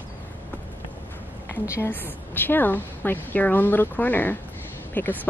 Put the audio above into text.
And just chill, like your own little corner. Pick a spot.